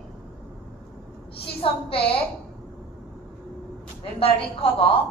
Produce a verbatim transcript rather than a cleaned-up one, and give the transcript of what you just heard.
시선 back, 왼발 recover.